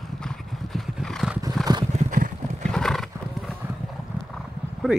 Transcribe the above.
Pretty.